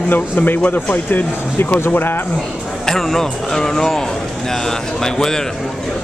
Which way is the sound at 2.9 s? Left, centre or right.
Centre.